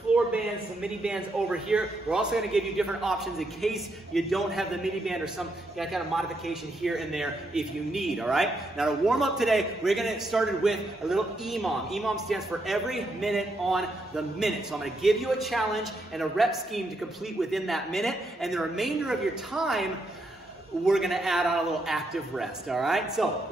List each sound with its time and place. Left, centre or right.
0.8 s a man's voice: centre